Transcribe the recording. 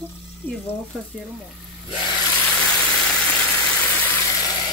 E vou fazer o molho.